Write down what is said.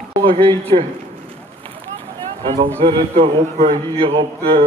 Nog eentje. En dan zit het erop hier op de.